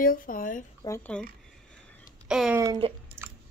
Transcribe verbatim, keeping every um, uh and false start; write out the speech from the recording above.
Five right there. And.